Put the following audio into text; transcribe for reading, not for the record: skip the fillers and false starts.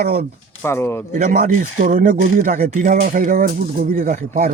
পারদ। পারদ। এটা মাটির স্তরণে গভীরে থাকে, 3000 4000 ফুট গভীরে থাকে পারদ।